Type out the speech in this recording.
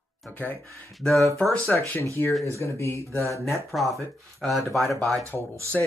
Okay, the first section here is going to be the net profit divided by total sales.